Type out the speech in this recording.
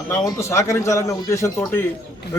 నా వంతు సహకరించాలనే ఉద్దేశంతో.